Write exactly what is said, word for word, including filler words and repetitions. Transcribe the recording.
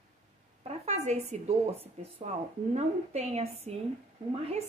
Para fazer esse doce, pessoal, não tem assim uma receita.